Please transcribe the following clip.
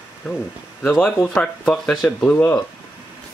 No. The light bulb's probably fucked, that shit blew up.